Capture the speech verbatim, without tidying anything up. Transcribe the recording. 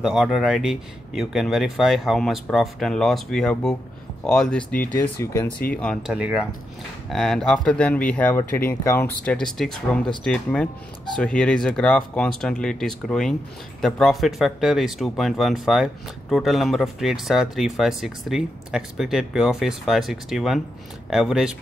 The order I D, you can verify how much profit and loss we have booked. All these details you can see on Telegram. And after then we have a trading account statistics from the statement. So here is a graph, constantly it is growing. The profit factor is two point one five. Total number of trades are three five six three. Expected payoff is five sixty-one. Average